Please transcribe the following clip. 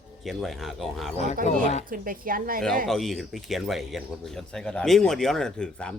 เขียนไว้595 100 เก้าอี้ขึ้นไปเขียนไว้ เออ เลย เอาเก้าอี้ขึ้นไปเขียนไว้ยันคนไป เขียนใส่กระดาษ มีงวดเดียวนั่นนะถือสาม